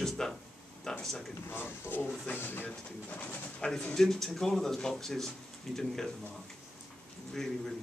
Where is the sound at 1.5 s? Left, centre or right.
Left.